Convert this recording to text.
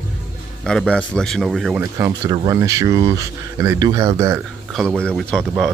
Not a bad selection over here when it comes to the running shoes. And they do have that colorway that we talked about.